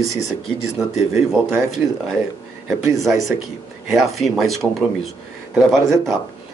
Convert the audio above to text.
Disse isso aqui, disse na TV e volto a reprisar isso aqui, reafirmar esse compromisso. Terá várias etapas.